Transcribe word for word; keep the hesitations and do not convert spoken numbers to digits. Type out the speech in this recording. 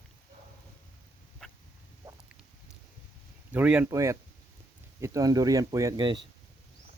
Durian puyat. Ito ang durian puyat, guys.